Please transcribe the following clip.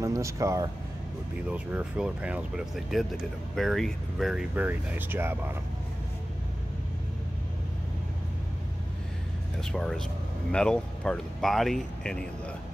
In this car, it would be those rear filler panels, but if they did, they did a very, very, very nice job on them. As far as metal, part of the body, any of the